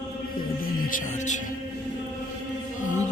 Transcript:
Wooden church है।